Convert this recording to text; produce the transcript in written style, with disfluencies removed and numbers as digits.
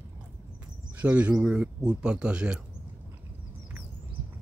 Chaque jour vous partagez.